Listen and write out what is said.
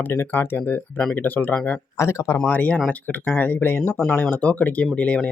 அப்படின்னு கார்த்தி வந்து அபிராமி கிட்ட சொல்கிறாங்க. அதுக்கப்புறமா ரியா நினச்சிக்கிட்டு இருக்காங்க, இவளை என்ன பண்ணாலும் இவனை தோக்கடிக்கவே முடியல, இவனை.